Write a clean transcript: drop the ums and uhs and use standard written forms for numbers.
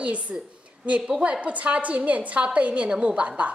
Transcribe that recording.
意思？你不会不擦镜面，擦背面的木板吧？